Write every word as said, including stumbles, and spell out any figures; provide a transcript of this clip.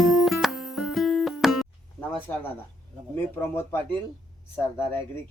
नमस्कार दादा, मी प्रमोद पाटील, सरदार ॲग्री.